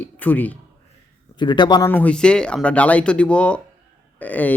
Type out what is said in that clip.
চুরিটা বানানো হয়েছে, আমরা ডালাই তো দিব। এই।